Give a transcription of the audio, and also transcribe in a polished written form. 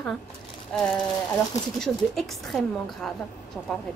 Hein, alors que c'est quelque chose d'extrêmement grave. J'en parlerai.